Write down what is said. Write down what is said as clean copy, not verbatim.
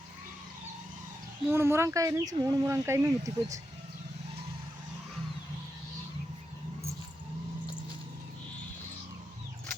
3 முருங்காய் இருந்துச்சு, 3 முருங்காயுமே முத்தி போச்சு.